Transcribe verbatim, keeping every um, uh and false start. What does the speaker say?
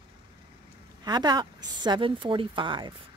How about seven forty-five?